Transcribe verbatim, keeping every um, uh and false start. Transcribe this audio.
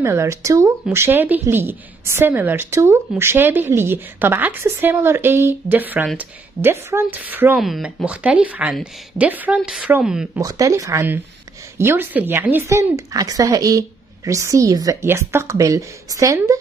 Similar to مشابه لي، similar to مشابه لي. طب عكس similar إيه؟ Different. Different from مختلف عن، different from مختلف عن. يرسل يعني send، عكسها إيه؟ Receive يستقبل. Send.